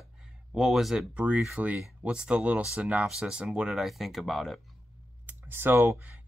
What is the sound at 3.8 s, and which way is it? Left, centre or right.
Speech, centre.